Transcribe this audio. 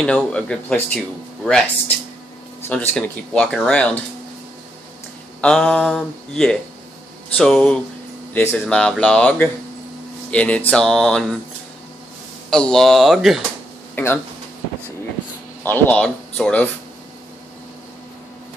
Know a good place to rest. So I'm just gonna keep walking around. Yeah. So, this is my vlog, and it's on a log. Hang on. See, it's on a log, sort of.